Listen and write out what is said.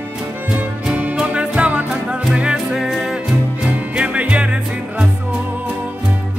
¿Dónde estaba tantas veces que me hieren sin razón?